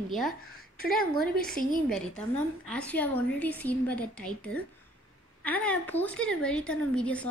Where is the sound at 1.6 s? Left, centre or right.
Left.